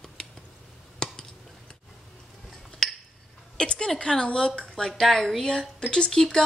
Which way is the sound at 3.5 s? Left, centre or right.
Left.